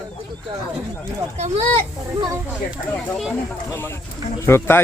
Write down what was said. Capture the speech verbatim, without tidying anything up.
So tayo.